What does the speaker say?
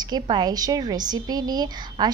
আজকে পায়েসের রেসিপি নিয়ে।